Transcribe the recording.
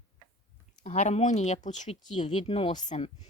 Гармонія почуттів, відносин.